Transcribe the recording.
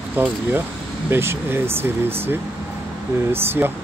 Octavia 5e serisi siyah.